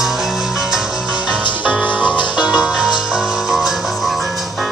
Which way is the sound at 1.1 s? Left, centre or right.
Right.